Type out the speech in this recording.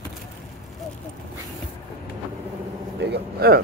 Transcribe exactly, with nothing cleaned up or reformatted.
There you go. Yeah.